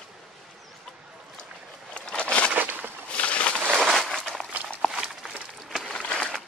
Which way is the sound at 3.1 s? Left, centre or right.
Left.